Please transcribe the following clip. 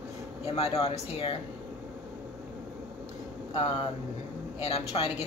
In my daughter's hair. And I'm trying to get